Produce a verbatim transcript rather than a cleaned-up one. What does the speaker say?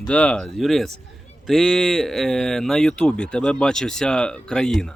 Да, Юрець, ти е, на Ютубі, тебе бачить вся країна.